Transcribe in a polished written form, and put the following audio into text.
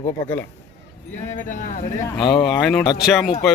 పక్కల ఆయన 1,30,000.